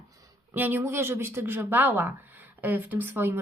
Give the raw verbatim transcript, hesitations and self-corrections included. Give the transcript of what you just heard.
Ja nie mówię, żebyś ty grzebała w tym swoim